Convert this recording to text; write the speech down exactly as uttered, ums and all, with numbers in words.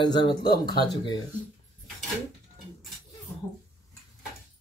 Tension मतलब हम खा चुके हैं।